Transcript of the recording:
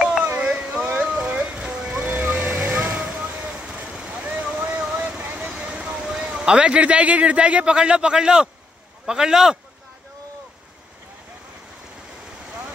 अबे गिर जाएगी, गिर जाएगी, पकड़ लो पकड़ लो पकड़ लो।